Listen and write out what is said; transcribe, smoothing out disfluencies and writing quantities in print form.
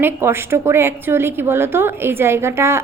অনেক কষ্ট করে অ্যাকচুয়ালি কি বলতো এই জায়গাটা।